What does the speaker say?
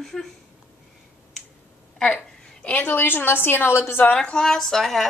Alright, Andalusian Lecina Lipizzaner class. So I have